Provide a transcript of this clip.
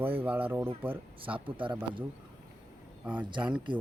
વાળા રોડ ઉપર સાપુતારા બાજુ જાનકી.